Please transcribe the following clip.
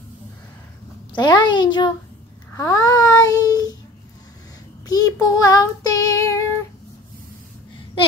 Say hi, Angel. Hi, people out there.